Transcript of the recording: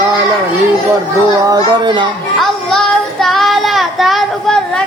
তাআলার নিকট দোয়া করে না, আল্লাহ তাআলা তার উপর।